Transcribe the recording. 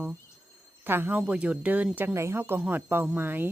ถ้าเฮาบ่หยุดเดินจั่งใดเฮาก็ฮอดเป้าหมาย